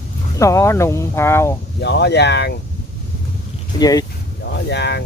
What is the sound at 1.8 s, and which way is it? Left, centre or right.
Speech, left.